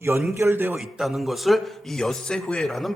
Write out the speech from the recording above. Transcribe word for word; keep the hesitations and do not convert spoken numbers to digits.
연결되어 있다는 것을 이 엿새 후에라는